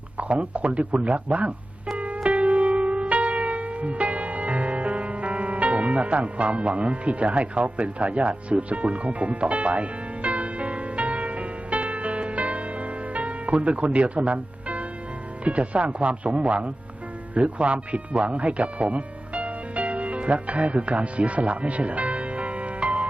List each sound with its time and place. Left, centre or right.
0.2 s speech: right
2.0 s music: right
15.4 s speech: right